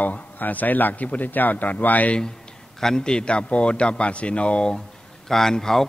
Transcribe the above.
อาศัยหลักที่พระพุทธเจ้าตรัสไว้ ขันติตาโปตปัสสิโน การเผา